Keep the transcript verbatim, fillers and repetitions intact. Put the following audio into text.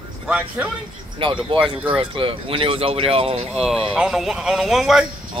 Rock County? No, the Boys and Girls Club. When it was over there on uh on the one on the one way.